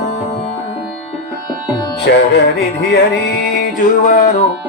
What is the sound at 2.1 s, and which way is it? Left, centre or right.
Music, left.